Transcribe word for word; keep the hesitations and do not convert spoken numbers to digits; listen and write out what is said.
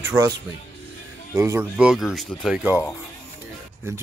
Trust me, those are boogers to take off. And